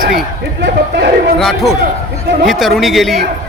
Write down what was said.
श्री राठोड ही तरुणी गेली.